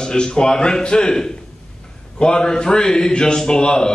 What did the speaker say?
Is quadrant 2. Quadrant 3, just below.